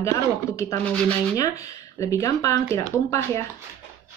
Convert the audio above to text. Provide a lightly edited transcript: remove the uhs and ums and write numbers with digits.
Agar waktu kita menggunainya lebih gampang, tidak tumpah ya.